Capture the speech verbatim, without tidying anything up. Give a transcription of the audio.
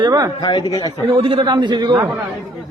যাবা? হ্যাঁ, এদিকে। কিন্তু ওদিকে তো টান দিছে।